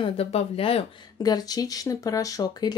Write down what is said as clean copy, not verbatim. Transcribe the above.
Добавляю горчичный порошок или